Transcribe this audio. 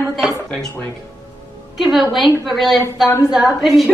With this. Thanks, wink. Give a wink, but really a thumbs up if you